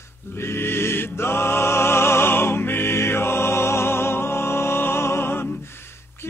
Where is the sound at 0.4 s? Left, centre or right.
Left.